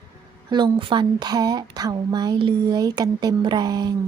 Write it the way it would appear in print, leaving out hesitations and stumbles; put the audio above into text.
ลงฟันแทะเถาไม้เลื้อยกันเต็มแรง